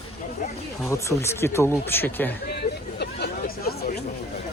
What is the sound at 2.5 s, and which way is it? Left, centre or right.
Hubbub, left.